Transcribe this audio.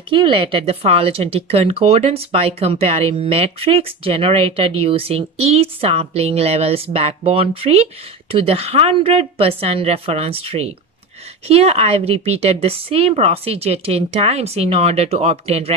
Calculated the phylogenetic concordance by comparing metrics generated using each sampling level's backbone tree to the 100% reference tree. Here I've repeated the same procedure 10 times in order to obtain